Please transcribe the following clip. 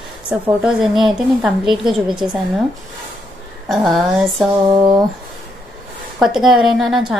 So photos అన్నీ అయితే నేను కంప్లీట్గా చూపించేశాను. సో కొత్తగా ఎవరైనా నా